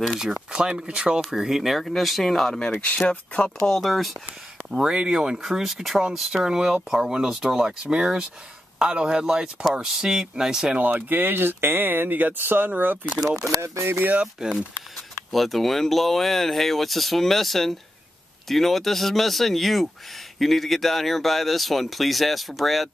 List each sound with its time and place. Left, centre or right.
0.0 s speech: centre
0.5 s speech: centre
1.3 s speech: centre
3.1 s speech: centre
3.6 s speech: centre
4.6 s speech: centre
10.8 s speech: right
13.6 s speech: right
14.1 s speech: centre
15.3 s speech: centre